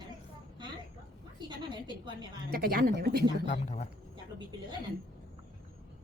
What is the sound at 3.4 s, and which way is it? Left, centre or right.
Speech, left.